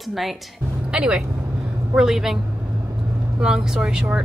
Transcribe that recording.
Night. Anyway, we're leaving. Long story short.